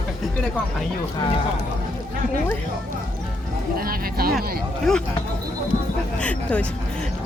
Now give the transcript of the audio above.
ขึ้นในกล่องอันนี้อยู่ค่ะ อุ้ย ตัว